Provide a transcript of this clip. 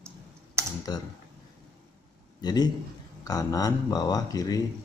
Enter. Jadi kanan, bawah, kiri.